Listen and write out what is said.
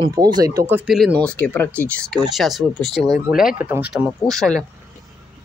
Он ползает только в переноске практически. Вот сейчас выпустила их гулять, потому что мы кушали.